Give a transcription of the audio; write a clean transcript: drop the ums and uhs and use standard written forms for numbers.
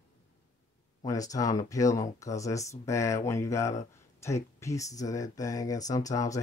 when it's time to peel them, because it's bad when you gotta take pieces of that thing, and sometimes it